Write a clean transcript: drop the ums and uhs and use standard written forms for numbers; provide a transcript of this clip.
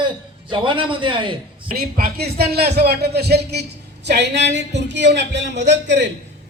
जवानामध्ये आहे. आणि पाकिस्तानला असं वाटत असेल की चायना आणि तुर्की येऊन आपल्याला मदत करेल.